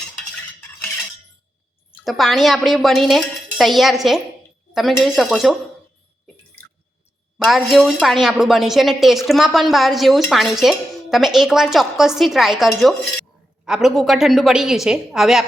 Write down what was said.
તો પાણી આપણી બનીને તૈયાર છે. તમે જોઈ શકો છો, બહાર જેવું જ પાણી આપણું બન્યું છે અને ટેસ્ટમાં પણ બહાર જેવું જ પાણી છે. તમે એકવાર ચોક્કસથી ટ્રાય કરજો. આપણું કુકર ઠંડુ પડી ગયું છે. હવે.